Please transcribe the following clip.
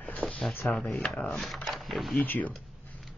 That's how they eat you.